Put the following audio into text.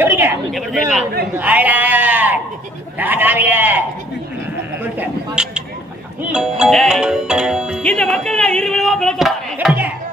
எப்படிங்க? எப்படி தெரியுமா? இந்த மக்கள் நான் இருவிதமா விளக்க போறேன்.